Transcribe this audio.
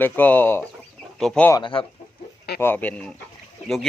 แล้วก็ ตัวพ่อนะครับ พ่อเป็น ยก